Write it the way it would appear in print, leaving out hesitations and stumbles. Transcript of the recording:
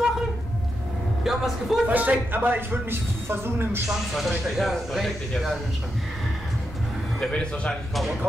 Machen? Wir haben was gefunden. Versteckt, aber ich würde mich versuchen, im Schrank zu verstecken. Versteck dich jetzt, versteck dich jetzt. Ja, im Schrank. Der wird jetzt wahrscheinlich kommen.